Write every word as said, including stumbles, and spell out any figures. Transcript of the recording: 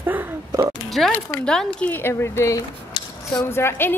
Drive on donkey every day. So there are any.